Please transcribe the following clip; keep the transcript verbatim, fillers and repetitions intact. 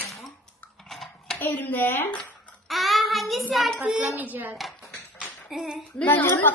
Evrimde. Aa, hangisi artık? Patlamayacak. Bence de.